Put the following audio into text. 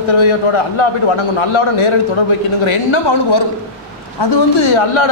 தேவையோட அல்லாஹ் போயிட்டு வணங்கணும், அல்லாவோட நேரடி தொடர்பு வைக்கணுங்கிற எண்ணம் அவனுக்கு வரும். அது வந்து அல்லாஹ்.